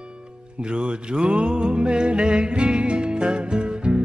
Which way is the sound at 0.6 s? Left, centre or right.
Right.